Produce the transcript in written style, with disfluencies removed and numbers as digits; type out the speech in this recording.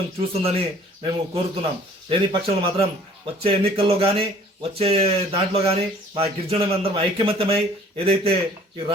చూస్తుందని మేము కోరుతున్నాం. లేని పక్షంలో మాత్రం వచ్చే ఎన్నికల్లో కానీ వచ్చే దాంట్లో కానీ మా గిరిజనులందరం ఐకమత్యమై ఏదైతే ఈ